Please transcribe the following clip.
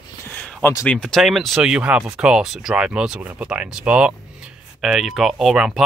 Onto the infotainment, so you have, of course, drive mode, so we're going to put that in sport. You've got all-round